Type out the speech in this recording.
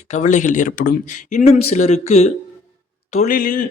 கவலைகள் ஏற்படும். இன்னும் சிலருக்கு தொழிலில்